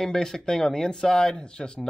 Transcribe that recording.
Same basic thing on the inside. It's just